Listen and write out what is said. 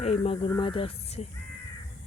এই মাগুর মাছ আসছে।